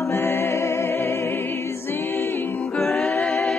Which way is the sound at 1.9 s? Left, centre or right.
Left.